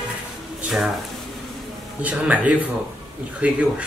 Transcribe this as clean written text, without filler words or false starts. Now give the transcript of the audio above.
姐，你想买衣服，你可以给我。